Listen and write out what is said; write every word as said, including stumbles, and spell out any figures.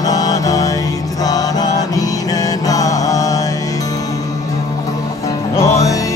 Nai, trana, nine, nai. Oi.